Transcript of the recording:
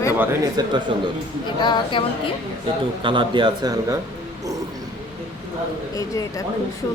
পারেন, এই সেটটা সুন্দর। এটা কেমন কি? একটু কালার দেওয়া আছে হালকা। এই যে এটা খুব সুন্দর।